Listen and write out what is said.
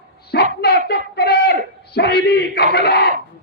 শাপলা চত্বরের শহীদি কাফেলা।